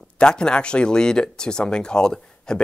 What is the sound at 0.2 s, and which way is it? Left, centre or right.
Speech, centre.